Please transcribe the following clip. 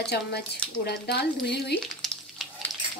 चम्मच उड़द दाल धुली हुई।